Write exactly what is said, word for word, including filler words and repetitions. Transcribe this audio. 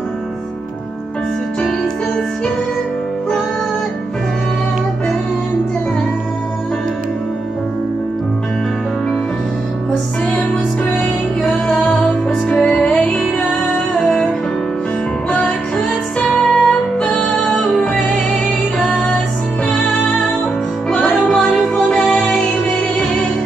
So Jesus, you brought heaven down. My sin was great, your love was greater. What could separate us now? What a wonderful name it is.